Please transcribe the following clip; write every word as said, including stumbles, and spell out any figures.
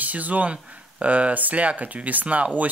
Сезон, э, слякоть, весна, осень.